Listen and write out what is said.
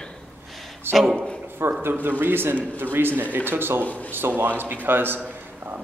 So for the reason it took so long is because